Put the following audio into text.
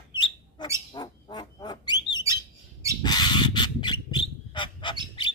(no speech)